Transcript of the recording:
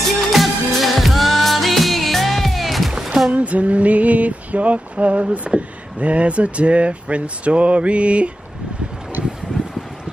Underneath your clothes, there's a different story.